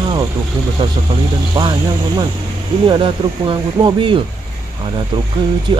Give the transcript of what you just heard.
Wow, truknya besar sekali dan panjang teman-teman. Ini ada truk pengangkut mobil, ada truk kecil.